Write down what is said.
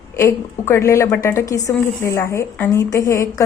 एक उकडलेलं बटाटा किसून घेतलेला आहे आणि इथे हे एक.